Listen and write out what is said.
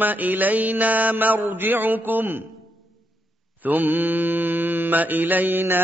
إلينا مرجعكم. ثم إلينا.